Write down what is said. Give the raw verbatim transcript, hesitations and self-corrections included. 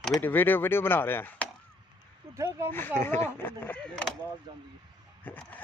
Video video बना रहे हैं। पुट्ठे काम कर ला।